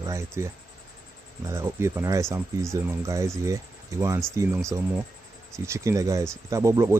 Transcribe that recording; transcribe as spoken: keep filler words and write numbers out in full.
Right here. Another update on the rice and peas, you know, guys, yeah. You want steam down some more. See chicken there, guys. It a bubble up.